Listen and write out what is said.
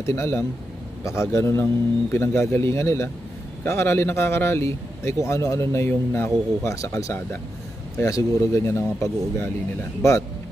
Natin alam, baka ganun ang pinanggagalingan nila. Kakarali na kakarali, ay kung ano-ano na yung nakukuha sa kalsada. Kaya siguro ganyan ang mga pag-uugali nila. But,